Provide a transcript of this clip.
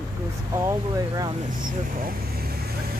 It goes all the way around this circle.